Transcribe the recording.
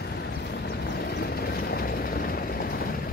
(no speech)